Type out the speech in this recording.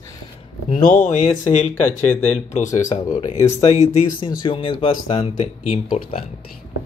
No es el caché del procesador. Esta distinción es bastante importante.